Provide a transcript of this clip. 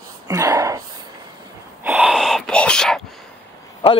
O Boże. Ale